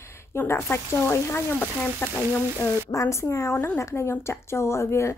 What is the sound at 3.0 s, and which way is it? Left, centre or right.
A woman's voice, left.